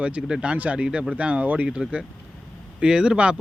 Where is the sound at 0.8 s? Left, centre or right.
Right.